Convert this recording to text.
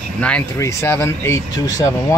937-8271.